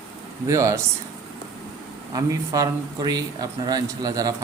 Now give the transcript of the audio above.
Viewers, আমি farm করি, আপনারা ইনশাল্লাহ যারা।